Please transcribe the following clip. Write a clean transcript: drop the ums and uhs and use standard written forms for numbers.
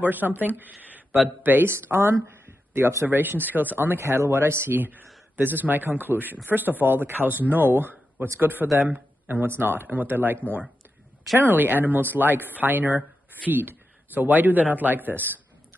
Or something. But based on the observation skills on the cattle, what I see, this is my conclusion. First of all, the cows know what's good for them and what's not, and what they like more. Generally, animals like finer feed. So why do they not like this?